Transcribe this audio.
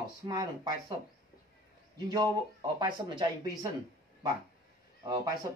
ស្មើនឹង80យើងយក80មកចែក2សិនបាទ80។